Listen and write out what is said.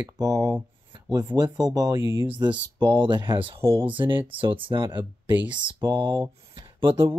Ball. With Wiffleball, you use this ball that has holes in it, so it's not a baseball. But the